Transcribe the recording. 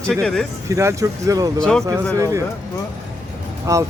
Çekeriz. Final çok güzel oldu. Ben sana Çok güzel söyleyeyim. oldu. Bu Al.